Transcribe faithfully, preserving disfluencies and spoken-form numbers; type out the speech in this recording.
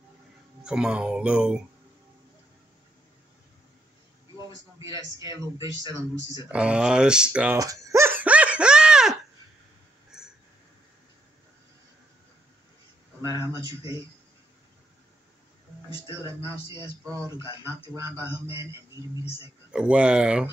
Come on, Lou. You always gonna be that scared little bitch selling Lucy's at the Uh, uh. No matter how much you pay, you still that mousy ass broad who got knocked around by her man and needed me to save her. Wow.